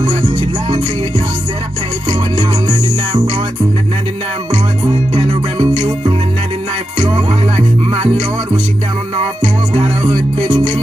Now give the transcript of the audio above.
But she lied to you if she said I paid for it. Nigga, 99 broads, 99 broads. Panoramic view from the 99th floor. I'm like, my lord, when she down on all fours, got a hood bitch with me.